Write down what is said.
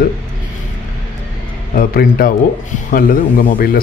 பிரிண்ட்டாவோ அல்லது உங்கள் மொபைலில்.